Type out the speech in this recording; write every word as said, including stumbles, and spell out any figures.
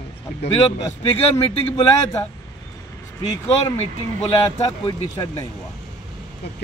Speaker meeting बुलाया था, speaker meeting बुलाया था, कोई डिसाइड नहीं हुआ।